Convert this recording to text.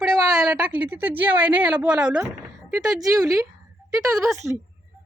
कपडे वाळायला टाकली, तिथं जेवाय न्यायला बोलावलं, तिथं जेवली, तिथंच बसली.